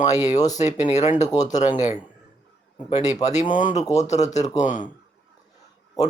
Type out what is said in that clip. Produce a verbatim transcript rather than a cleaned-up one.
ஆகிய யோசேப்பின் இரண்டு கோத்திரங்கள். இப்படி பதிமூன்று கோத்திரத்திற்கும்.